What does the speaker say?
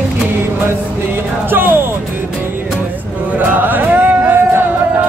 की मस्तियाँ, चांदनी मुस्कुराए।